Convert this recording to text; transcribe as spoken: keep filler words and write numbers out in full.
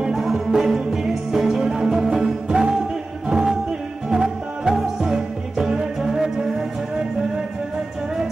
है तू किससे जुड़ा, तो फिर वो दिल वो दिल कहता से कि जय जय जय जय जय जय जय।